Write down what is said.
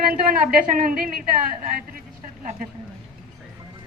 Seventh one updation ఉంది. మిగతా ఐదు రిజిస్టర్లు అప్డేషన్ ఉంది.